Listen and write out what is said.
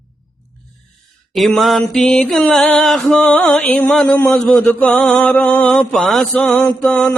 Iman thík rakó, iman mozbut goró, fañs wokto